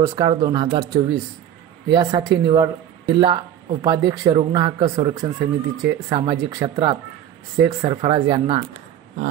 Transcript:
पुरस्कार 2024 यासाठी निवड जिल्हा उपाध्यक्ष रुग्ण हक्क संरक्षण समितीचे सामाजिक क्षेत्रात शेख सरफराज यांना.